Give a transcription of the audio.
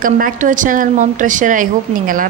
Welcome back to our channel Mom Treasure. I hope நீங்கள் எல்லாரும்